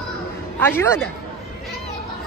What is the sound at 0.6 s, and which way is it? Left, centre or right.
Speech, centre.